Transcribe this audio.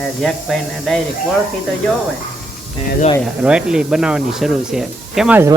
જેકભાઈને direct ઓળખી તો જો હોય. અને જો રોટલી બનાવવાની શરૂ છે. કેમાં જ?